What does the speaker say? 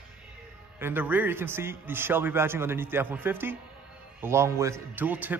In the rear, you can see the Shelby badging underneath the F-150, along with dual tip